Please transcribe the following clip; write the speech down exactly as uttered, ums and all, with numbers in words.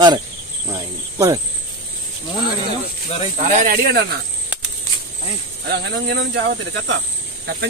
മാറ്. മാറ്. മൂന്ന് മീനും വെറൈറ്റി. അടി കണ്ടണ്ണാ, അത് അങ്ങനെ ഇങ്ങനെ ഒന്നും ചാവത്തില്ല. ചത്താ. ചത്ത.